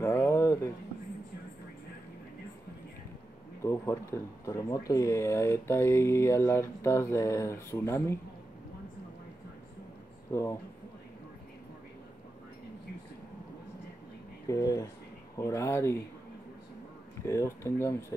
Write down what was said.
Madre. Estuvo fuerte el terremoto y ahí está ahí alertas de tsunami. So, que orar y que Dios tenga misericordia.